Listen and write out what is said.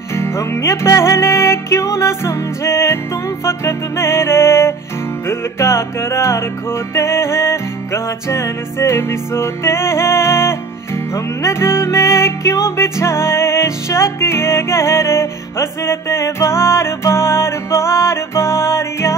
हम ये पहले क्यों ना समझे तुम फकत मेरे, दिल का करार खोते हैं कहाँ चैन से भी सोते हैं। हमने दिल में क्यों बिछाए शक ये गहरे, हसरतें बार बार बार बार।